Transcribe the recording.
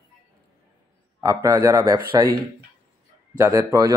আপনারা যারা ব্যবসায়ী, যাদের প্রয়োজন।